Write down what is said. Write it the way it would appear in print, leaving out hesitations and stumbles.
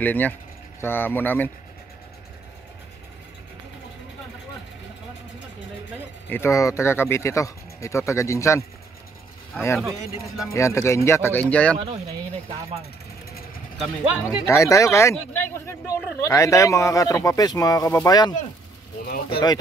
Niya sa amo namin. Ito taga Cavite to. Ito taga Jinsan. Ayan. Ayan, taga India yan. Kain tayo, kain. Kain tayo mga katropa pes, mga kababayan. Ito.